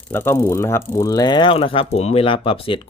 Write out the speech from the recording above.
แล้วก็หมุนนะครับ หมุนแล้วนะครับผมเวลาปรับเสร็จ